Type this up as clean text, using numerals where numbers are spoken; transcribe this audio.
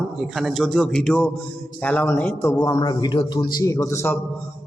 এখানে যদিও video allow নেই, তবুও আমরা ভিডিও তুলছি। এগুলো তো সব।